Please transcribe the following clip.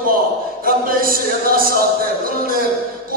Kan beiseina san tehlul nen.